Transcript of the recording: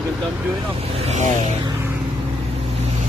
Ganda ang view, no? Oo.